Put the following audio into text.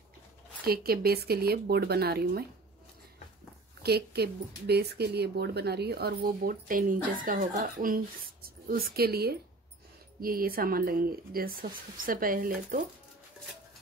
Cake के base के लिए बोर्ड बना रही हूँ मैं। केक के बेस के लिए बोर्ड बना रही हूँ और वो बोर्ड 10 इंचेस का होगा। उसके लिए ये सामान लगेंगे। जैसे सबसे पहले तो।